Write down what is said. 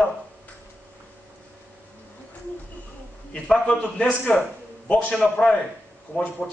И това, което днеска Бог ще направи, ако може по